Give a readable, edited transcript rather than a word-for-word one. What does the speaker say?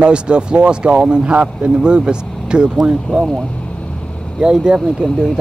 Most of the floor's gone and half and the roof is to the point of crumbling. Yeah, you definitely couldn't do anything.